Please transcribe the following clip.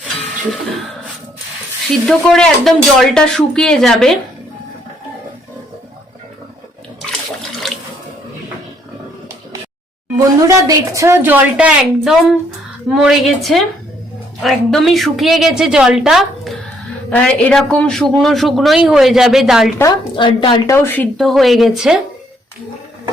সিদ্ধ করে একদম জলটা শুকিয়ে যাবে। বন্ধুরা দেখছো জলটা একদম মরে গেছে, একদমই শুকিয়ে গেছে জলটা। আর এরকম শুকনো শুকনোই হয়ে যাবে ডালটা। আর ডালটাও সিদ্ধ হয়ে গেছে।